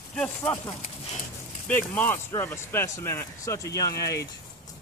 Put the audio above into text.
Just such a big monster of a specimen at such a young age.